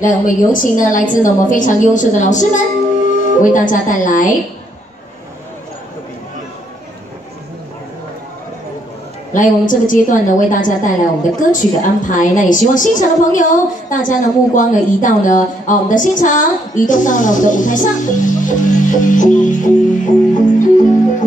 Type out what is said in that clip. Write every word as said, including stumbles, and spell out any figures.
来，我们有请呢，来自呢我们非常优秀的老师们，为大家带来。来，我们这个阶段呢，为大家带来我们的歌曲的安排。那也希望现场的朋友，大家的目光呢移到呢，啊，我们的现场，移动到了我们的舞台上。